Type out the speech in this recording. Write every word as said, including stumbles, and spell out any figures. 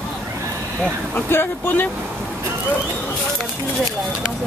¿A qué hora se pone? A partir de las once.